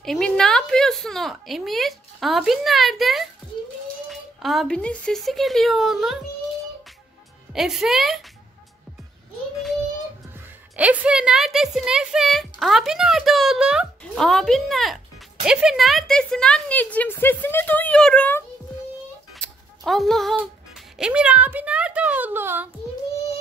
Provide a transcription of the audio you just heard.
Emir ne yapıyorsun o? Emir, abin nerede? Emir. Abinin sesi geliyor oğlum. Efe? Emir. Efe neredesin Efe? Abi nerede oğlum? Abin nerede? Efe neredesin anneciğim? Sesini duyuyorum. Allah Allah. Emir abi nerede oğlum?